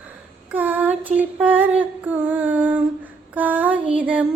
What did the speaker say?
காற்றில் பறக்கும் காகித.